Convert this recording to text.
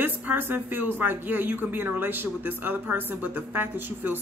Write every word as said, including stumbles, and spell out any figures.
This person feels like, yeah, you can be in a relationship with this other person, but the fact that you feel